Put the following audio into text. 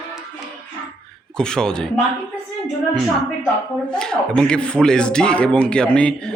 খুব সহজেই। মার্কিন প্রেসিডেন্ট ডোনাল্ড ট্রাম্পের তৎপরতায় এবং কি ফুল এইচডি এবং কি আপনি।